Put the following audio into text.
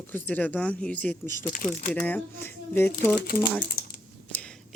9 liradan 179 liraya ve Torku marka.